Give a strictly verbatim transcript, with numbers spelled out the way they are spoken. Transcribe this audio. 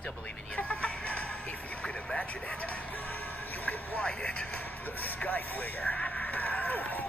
Still believe in you. If you can imagine it, you can ride it. The Skyflinger.